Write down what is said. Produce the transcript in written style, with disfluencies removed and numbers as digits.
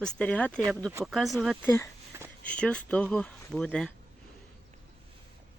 Спостерігати, я буду показувати, що з того буде.